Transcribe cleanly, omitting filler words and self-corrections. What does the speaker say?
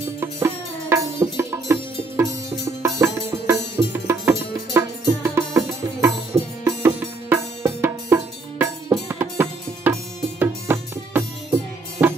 (no speech)